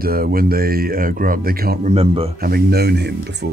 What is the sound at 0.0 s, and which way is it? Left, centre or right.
Speech, right.